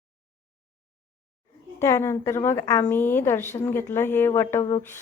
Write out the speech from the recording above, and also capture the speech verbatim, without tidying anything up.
त्यानंतर मग आम्ही दर्शन घेतलं हे वटवृक्ष.